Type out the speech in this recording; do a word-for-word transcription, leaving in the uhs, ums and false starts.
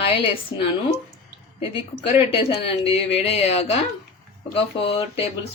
Oil వేస్తున్నాను. ఇది cooker పెట్టేశానండి. వేడయ్యాక ఒక ఫోర్ టేబుల్.